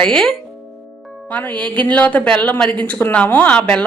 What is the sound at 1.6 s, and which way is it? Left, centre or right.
Speech, centre.